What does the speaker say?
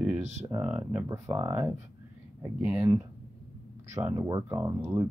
Is number 5. Again, trying to work on the loop.